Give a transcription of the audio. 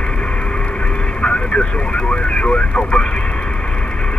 Attention, Joël, Joël pour Paris.